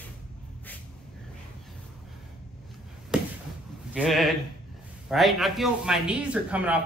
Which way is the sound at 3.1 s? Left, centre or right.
Centre.